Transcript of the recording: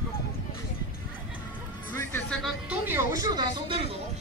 続いてセカンド、トミーは後ろで遊んでるぞ。